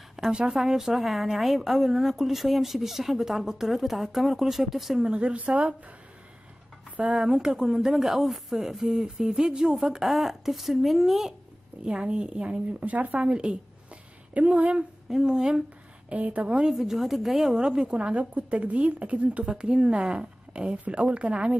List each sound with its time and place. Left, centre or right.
0.3 s a woman's voice: centre
0.6 s speech: centre
5.0 s a woman's voice: right
7.1 s speech: centre
11.8 s a woman's voice: centre
12.8 s speech: right
13.2 s a woman's voice: centre
15.0 s speech: centre
16.1 s a woman's voice: right
16.7 s a woman's voice: centre; by 21.5 s right